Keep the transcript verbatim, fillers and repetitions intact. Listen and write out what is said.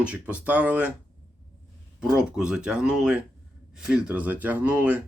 Поставили, пробку затягнули, фільтр затягнули.